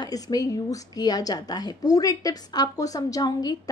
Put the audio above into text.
इसमें यूज़ किया जाता है। पूरे टिप्स आपको समझाऊंगी।